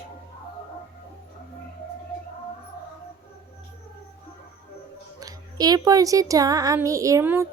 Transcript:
এরপর যেটা আমি এর মধ্যে।